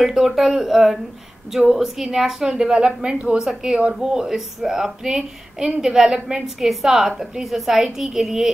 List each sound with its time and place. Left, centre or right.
0.0 s a woman's voice: centre
4.0 s a woman's voice: centre
6.6 s a woman's voice: centre